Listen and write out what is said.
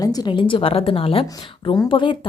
நெளிஞ்சு நெளிஞ்சு வர்றதுனால ரொம்பவே.